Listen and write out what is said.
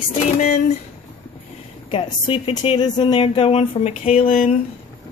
Steaming. Got sweet potatoes in there going for McKaylin.